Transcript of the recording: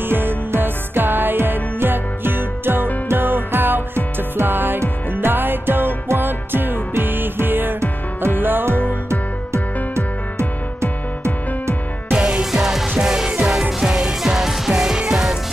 In the sky, and yet you don't know how to fly. And I don't want to be here alone. Take a chance, just take a step and